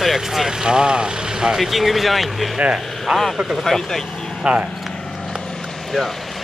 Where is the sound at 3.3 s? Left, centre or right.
Centre.